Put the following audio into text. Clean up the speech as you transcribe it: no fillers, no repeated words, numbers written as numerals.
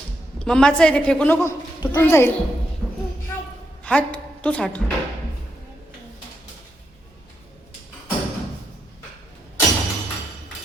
मम्माचं आहे ते, फेकू नको, तुटून जाईल. हाट, तूच हाट.